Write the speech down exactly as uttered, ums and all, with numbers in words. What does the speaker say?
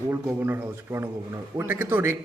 Old governor house, পুরানো governor, ওটাকে তো।